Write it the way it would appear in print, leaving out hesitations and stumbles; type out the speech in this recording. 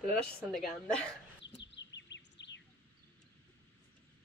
Allora ci sono le gambe.